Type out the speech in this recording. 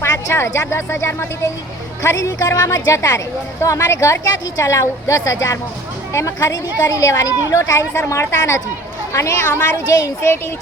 5-6 હજાર, 10,000માંથી તે ખરીદી કરવામાં જ જતા રહે, તો અમારે ઘર ક્યાંથી ચલાવવું 10,000માં? એમાં ખરીદી કરી લેવાની, બિલો ટાઈમસર મળતા નથી અને અમારું જે ઇન્સેન્ટિવ.